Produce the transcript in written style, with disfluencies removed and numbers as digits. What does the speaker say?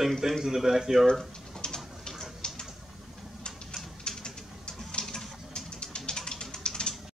Things in the backyard.